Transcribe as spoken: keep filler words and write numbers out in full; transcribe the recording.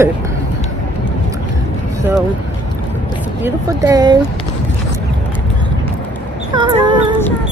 So it's a beautiful day. Bye.